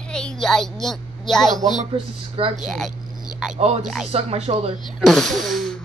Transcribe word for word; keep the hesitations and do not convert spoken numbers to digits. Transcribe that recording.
Yeah, one more person subscribed to me. Oh, this is suck my shoulder.